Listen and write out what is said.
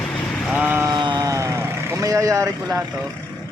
Kung mayayari ko lahat to,